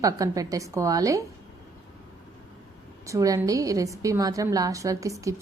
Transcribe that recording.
పక్కన పెట్టేసుకోవాలి. చూడండి, రెసిపీ మాత్రం లాస్ట్ వరకు స్కిప్